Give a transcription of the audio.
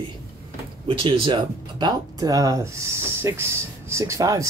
Which is about 6'5",